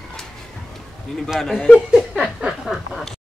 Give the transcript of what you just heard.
Nini mbaya na yeye?